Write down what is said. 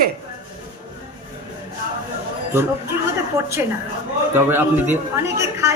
সবজির মধ্যে পড়ছে না। তবে আপনি অনেকে খায়।